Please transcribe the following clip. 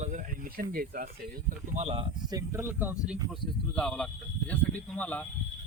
जर ॲडमिशन घ्यायचं असेल तर तुम्हाला central counselling process through जावं लागतं. त्याच्यासाठी तुम्हाला